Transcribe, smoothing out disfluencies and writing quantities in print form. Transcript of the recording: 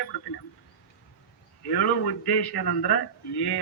ಬಿಡ್ತೀನಿ ಅಂತ ಹೇಳುವ ಉದ್ದೇಶ ಏನಂದ್ರ.